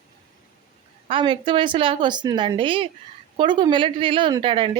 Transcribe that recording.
ఆమె యుక్త వయసులాగా వస్తుందండి. కొడుకు మిలిటరీలో ఉంటాడండి.